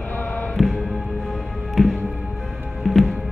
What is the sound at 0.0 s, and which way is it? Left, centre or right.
Music, left.